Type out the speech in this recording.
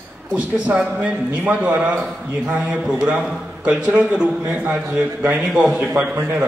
उसके साथ में नीमा द्वारा यहाँ यह प्रोग्राम कल्चरल के रूप में आज gynaec of department ने।